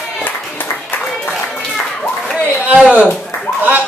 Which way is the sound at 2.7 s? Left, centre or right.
Right.